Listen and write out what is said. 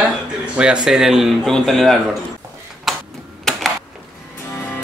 Voy a hacer el Pregúntale al Álvaro.